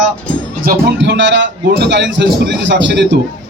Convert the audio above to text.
जपून ठेवणारा गोंडकालीन संस्कृतीची साक्ष देतो.